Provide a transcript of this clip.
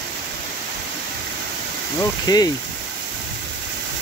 Okay.